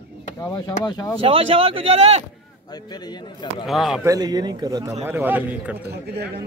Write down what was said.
शाबाश शाबाश शाबाश शाबाश शाबाश गुजर। हाँ, पहले ये नहीं कर रहा था, हमारे वाले में ये करता है।